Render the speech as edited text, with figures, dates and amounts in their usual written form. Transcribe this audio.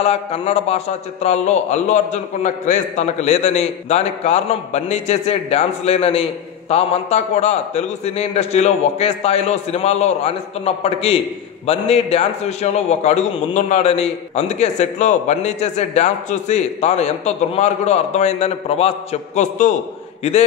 కన్నడ భాషా చిత్రాల్లో అల్లు అర్జున్ కున్న క్రేజ్ తనకు లేదని, దానికి కారణం బన్నీ చేసే డ్యాన్స్ లేనని, తామంతా కూడా తెలుగు సినీ ఇండస్ట్రీలో ఒకే స్థాయిలో సినిమాల్లో రాణిస్తున్నప్పటికీ బన్నీ డ్యాన్స్ విషయంలో ఒక అడుగు ముందున్నాడని, అందుకే సెట్లో బన్నీ చేసే డ్యాన్స్ చూసి తాను ఎంత దుర్మార్గుడో అర్థమైందని ప్రభాస్ చెప్పుకొస్తూ ఇదే.